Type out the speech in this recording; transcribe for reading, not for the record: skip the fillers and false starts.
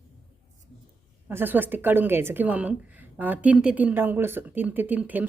असं स्वस्तिक काढून घ्यायचं किंवा मग 3 ते 3 रांगोळ, 3 ते 3 थेंब.